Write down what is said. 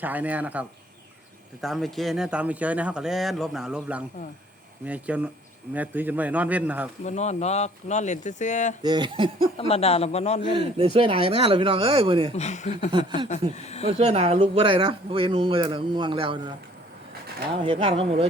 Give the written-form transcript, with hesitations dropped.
ชายแน่นะครับ ติดตามไปเก้แน่ตามไปเจอแน่เขาก็แล่นลบหน้าลบหลัง เออ แม่เจียวแม่ตุ้ยจนไม่นอนเว้นนะครับ บ่นอนดอกนอนเล่นซื่อ เจ้ ๆธรรมดาล่ะบ่นอนเว้น ได้ช่วยหนากันงานเลยพี่น้องเอ้ยมื้อนี้ บ่ช่วยหนาลุกบ่ได้นะบ่เห็นหุงก็จะง่วงแล้วนะเอาเหตุงานของหมดเลย